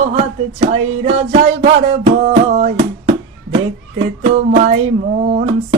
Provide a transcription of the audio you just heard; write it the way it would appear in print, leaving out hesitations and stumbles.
হাত ছাইরা যাইবার ভয়, দেখতে তোমায় মন।